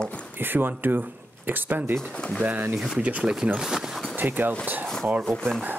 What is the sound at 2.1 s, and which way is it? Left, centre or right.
Speech, left.